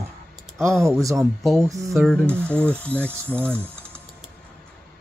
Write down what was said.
Oh, it was on both third and fourth next one.